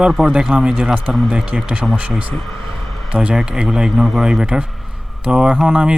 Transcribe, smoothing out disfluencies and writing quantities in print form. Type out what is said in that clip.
পর দেখলাম এই যে রাস্তার মধ্যে কি একটা সমস্যা হয়েছে। তো যাই হোক, এগুলো ইগনোর করাই বেটার। তো এখন আমি